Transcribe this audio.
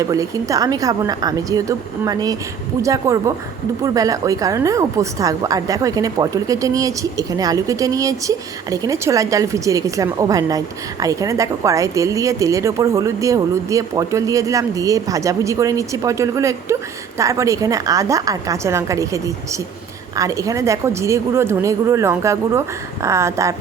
বলে, কিন্তু আমি খাবো না, আমি যেহেতু মানে পূজা করব দুপুরবেলা, ওই কারণে উপোস থাকবো। আর দেখো এখানে পটল কেটে নিয়েছি, এখানে আলু কেটে নিয়েছি, আর এখানে ছোলার ডাল ভিজিয়ে রেখেছিলাম ওভারনাইট। আর এখানে দেখো কড়াই তেল দিয়ে, তেলের ওপর হলুদ দিয়ে পটল দিয়ে দিলাম, দিয়ে ভাজাভুজি করে নিচ্ছি পটলগুলো একটু। তারপরে এখানে আদা আর কাঁচা লঙ্কা রেখে দিচ্ছি। আর এখানে দেখো জিরে গুঁড়ো, ধনে গুঁড়ো, লঙ্কা গুঁড়ো, তারপর।